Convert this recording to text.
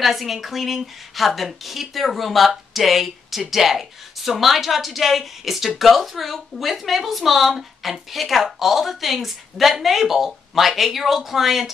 Organizing and cleaning, have them keep their room up day to day. So my job today is to go through with Maebel's mom and pick out all the things that Maebel, my 8-year-old client,